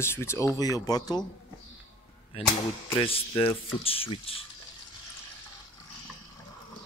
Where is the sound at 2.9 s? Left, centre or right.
Centre.